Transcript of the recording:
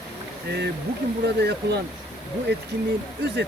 Bugün burada yapılan bu etkinliğin özeti.